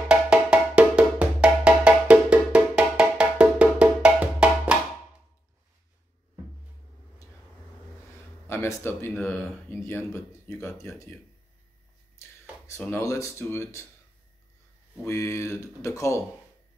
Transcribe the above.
I messed up in the end, but you got the idea. So now let's do it with the call.